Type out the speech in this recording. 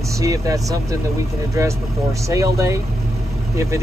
See if that's something that we can address before sale day. If it